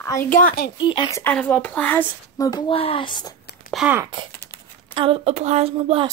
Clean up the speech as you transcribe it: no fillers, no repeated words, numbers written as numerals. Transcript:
I got an EX out of a Plasma Blast pack. Out of a Plasma Blast.